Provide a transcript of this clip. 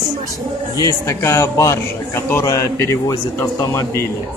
Есть такая баржа, которая перевозит автомобили.